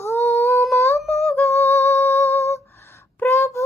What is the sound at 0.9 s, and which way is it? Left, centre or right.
Female singing, centre.